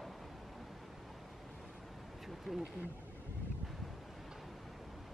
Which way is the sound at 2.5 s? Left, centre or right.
Centre.